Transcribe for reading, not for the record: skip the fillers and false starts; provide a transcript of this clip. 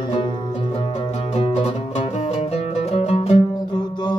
Duda.